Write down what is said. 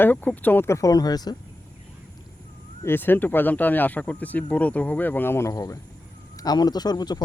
যাই হোক, খুব চমৎকার ফলন হয়েছে। এই সেন্টু পায়জামটা আমি আশা করতেছি বড় তো হবে এবং আমনও হবে। আমনে তো সর্বোচ্চ।